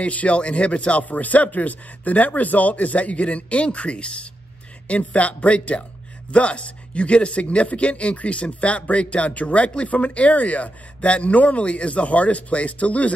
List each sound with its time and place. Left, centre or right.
0.0 s speech: left